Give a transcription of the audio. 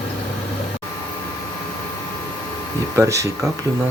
І перші каплі у нас.